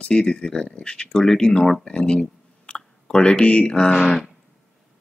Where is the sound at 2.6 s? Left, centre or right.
Left.